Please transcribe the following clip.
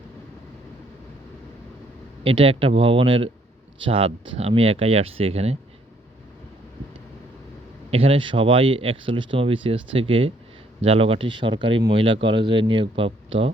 এটা একটা ভবনের ছাদ, আমি একাই আসছি এখানে। এখানে সবাই 41তম বিসিএস থেকে ঝালকাঠি সরকারি মহিলা কলেজে নিয়োগপ্রাপ্ত।